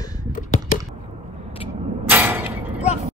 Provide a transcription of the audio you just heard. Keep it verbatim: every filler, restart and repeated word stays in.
Rough.